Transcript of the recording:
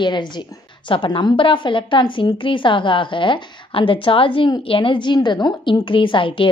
Energy. So அப்போ number of electrons increase ஆக ஆக அந்த சார்ஜிங் எனர்ஜின்றதும் இன்க்ரீஸ் ஆகிட்டே.